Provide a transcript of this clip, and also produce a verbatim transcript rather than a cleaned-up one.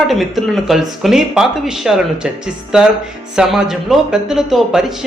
మిత్రులను కలుసుకుని పాత విషయాలను చర్చిస్తారు. సమాజంలో పెద్దలతో పరిచయం.